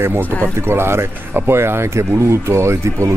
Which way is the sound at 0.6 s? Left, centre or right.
Right.